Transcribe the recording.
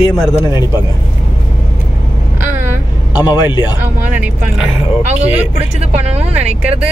இதே மாதிரி தானே நினைப்பாங்க. ஆமாவா இல்லையா? ஆமா நினைப்பாங்க. அவங்களுக்கு பிடிச்சது பண்ணணும்னு நினைக்கிறது.